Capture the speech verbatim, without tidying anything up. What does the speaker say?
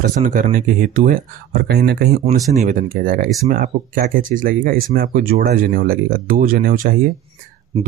प्रसन्न करने के हेतु है और कहीं ना कहीं उनसे निवेदन किया जाएगा। इसमें आपको क्या क्या चीज़ लगेगा, इसमें आपको जोड़ा जनेऊ लगेगा, दो जनेऊ चाहिए।